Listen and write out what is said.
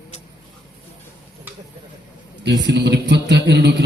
Jersey number 22.